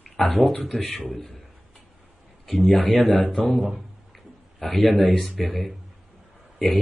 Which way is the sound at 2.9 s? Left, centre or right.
Centre.